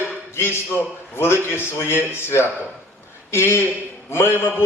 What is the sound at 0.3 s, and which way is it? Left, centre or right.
A man's voice, left.